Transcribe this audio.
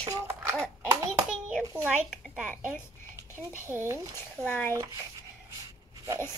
Or anything you like that is can paint like this.